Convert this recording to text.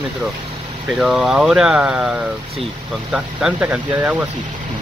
Pero ahora sí, con tanta cantidad de agua sí.